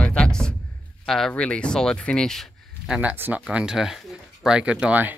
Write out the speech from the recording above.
That's a really solid finish, and that's not going to break or die.